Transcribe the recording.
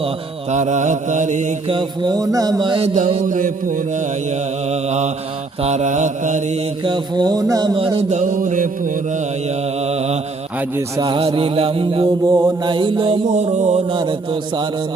তাড়াতাড়ি কাফন আমায় দৌড়ে পোড়ায়া, তাড়াতাড়ি কাফন আমার দৌড়ে পোড়ায়া। আজ সারিলাম ভুবন আইল মরণ আর তো সার।